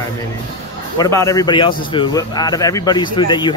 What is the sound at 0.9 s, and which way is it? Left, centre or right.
Speech, centre.